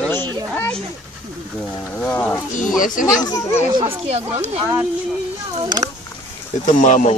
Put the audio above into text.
Да. И я все время забываю. Такие огромные. Это мама.